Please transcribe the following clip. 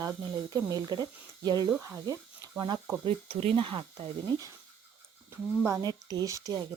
ಆದಮೇಲೆ ಇದಕ್ಕೆ ಮೇಲ್ಗಡೆ ಎಳ್ಳು ಹಾಗೆ ಒಣ ಕೊಬ್ಬರಿ ತುರಿನ ಹಾಕ್ತಾಯಿದ್ದೀನಿ. ತುಂಬಾ ಟೇಸ್ಟಿಯಾಗಿರುತ್ತೆ.